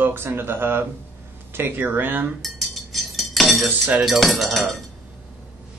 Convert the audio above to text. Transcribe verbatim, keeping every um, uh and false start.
Spokes into the hub. Take your rim and just set it over the hub.